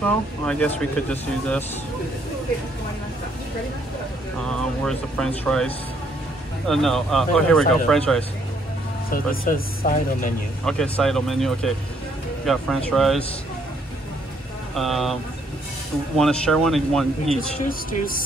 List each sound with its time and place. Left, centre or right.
0.0 s speech: centre
4.5 s speech: centre
6.7 s speech: centre
9.1 s speech: left
10.6 s speech: centre
14.8 s speech: centre
16.2 s speech: centre
17.6 s speech: left